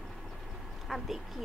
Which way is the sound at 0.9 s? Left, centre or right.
Centre.